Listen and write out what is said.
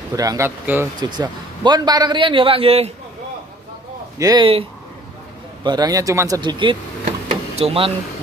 Berangkat ke Jogja. Bon bareng riyen ya, Pak, nggih. Nggih. Barangnya cuman sedikit, cuman.